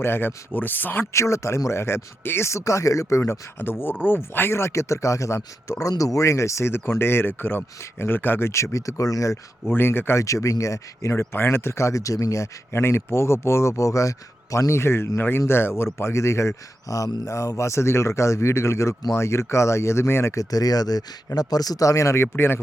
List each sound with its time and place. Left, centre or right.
0.0 s speech: left
1.1 s speech: left
5.8 s speech: left
9.6 s speech: left
10.2 s speech: left
12.7 s speech: left
20.3 s speech: left